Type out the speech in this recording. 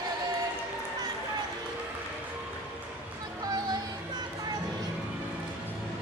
Come on, Carly. Come on, Carly. Come on, Carly.